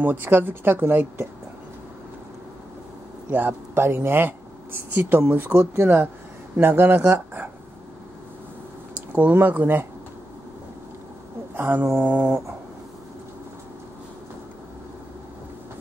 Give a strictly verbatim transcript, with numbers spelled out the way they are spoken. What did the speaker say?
もう近づきたくないって。やっぱりね、父と息子っていうのはなかなかこううまくね、あのー、